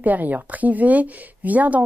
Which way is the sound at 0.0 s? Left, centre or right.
Right.